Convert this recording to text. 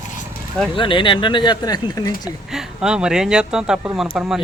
ఇదిగో నేను ఎండనే చేస్తాను ఎండ నుంచి. మరి ఏం చేస్తాం, తప్పదు, మన పని మనం.